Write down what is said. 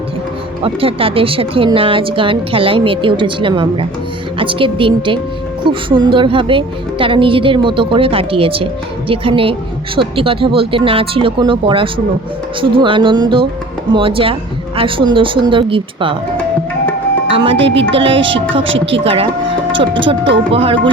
অর্থাৎ তাদের সাথে নাচ গান খেলায় মেতে উঠেছিলাম আমরা। আজকের দিনটে খুব সুন্দরভাবে তারা নিজেদের মতো করে কাটিয়েছে, যেখানে সত্যি কথা বলতে না ছিল কোনো পড়াশুনো, শুধু আনন্দ, মজা আর সুন্দর সুন্দর গিফট পাওয়া। আমাদের বিদ্যালয়ের শিক্ষক শিক্ষিকারা ছোট্ট ছোট্ট উপহারগুলি।